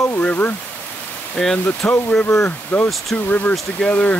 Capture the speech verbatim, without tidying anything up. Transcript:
River. And the Toe River, those two rivers together.